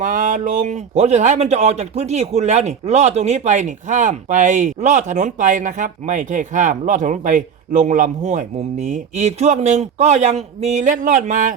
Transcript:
มาลงผลสุดท้ายมันจะออกจากพื้นที่คุณแล้วนี่ลอดตรงนี้ไปนี่ข้ามไปลอดถนนไปนะครับ ไม่ใช่ข้ามลอดถนนไปลงลำห้วยมุมนี้ อีกช่วงหนึ่งก็ยังมีเล็ดลอดมา